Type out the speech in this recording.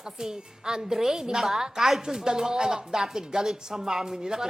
Si Andre, di ba? Kahit yung dalawang anak dati galit sa mami nila.